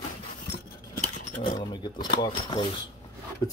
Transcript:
Let me get this box closed. It's